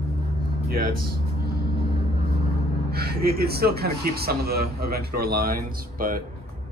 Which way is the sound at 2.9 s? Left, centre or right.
Right.